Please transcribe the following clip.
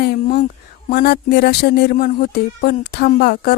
मग मनात निराशा निर्माण होते. पण थांबा.